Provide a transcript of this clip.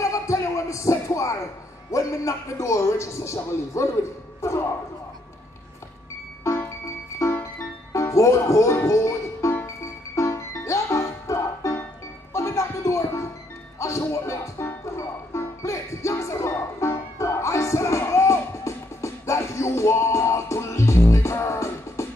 I tell you when I said to her, when me knock the door, when she said she will leave. Run with it. Hold, hold, hold. Yeah, man. But me knock the door and she open it. Play it. You me say, I said, I know that you want to leave me, girl.